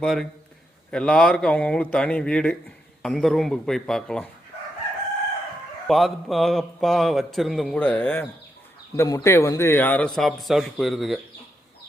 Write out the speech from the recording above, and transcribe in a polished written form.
பாரு, எல்லாருக்கும் அவங்கவுங்களுக்கு தனி வீடு. அந்த ரூமுக்கு போய் பார்க்கலாம். பாதுகாப்பாக வச்சுருந்தும் கூட இந்த முட்டையை வந்து யாரோ சாப்பிட்டு சாப்பிட்டு போயிடுதுங்க.